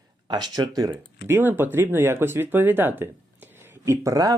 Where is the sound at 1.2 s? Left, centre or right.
Right.